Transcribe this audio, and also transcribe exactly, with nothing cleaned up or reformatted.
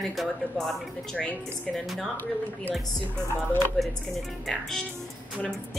Gonna go at the bottom of the drink is gonna not really be like super muddled, but it's gonna be mashed. What I'm